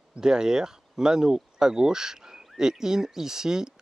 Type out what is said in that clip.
derrière, mano à gauche et in ici.